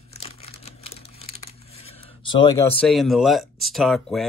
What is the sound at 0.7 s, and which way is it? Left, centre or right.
Crumpling, centre.